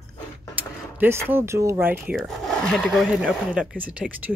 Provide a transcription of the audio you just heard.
This little jewel right here. I had to go ahead and open it up because it takes two